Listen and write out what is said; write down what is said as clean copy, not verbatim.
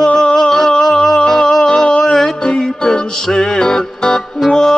E di pensier.